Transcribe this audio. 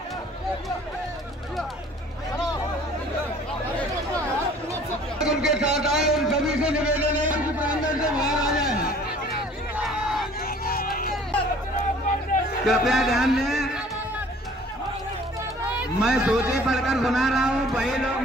उनके साथ आए, उन सभी से निवेदन है कि प्रांगण से बाहर आ जाए। कृपया ध्यान दें, मैं सोचे पढ़कर सुना रहा हूँ, वही लोग।